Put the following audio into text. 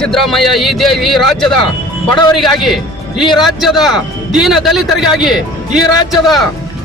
ಸಿದ್ದರಾಮಯ್ಯ ಈ ರಾಜ್ಯದ ಬಡವರಿಗಾಗಿ, ಈ ರಾಜ್ಯದ ದೀನ ದಲಿತರಿಗಾಗಿ, ಈ ರಾಜ್ಯದ